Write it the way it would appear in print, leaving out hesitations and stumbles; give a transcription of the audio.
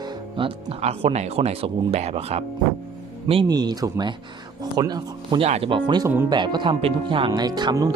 คนไหนสมบูรณ์แบบอะครับ ไม่มีถูกไหม คุณจะอาจจะบอกคนที่สมบูรณ์แบบก็ทำเป็นทุกอย่างไงทำนู่น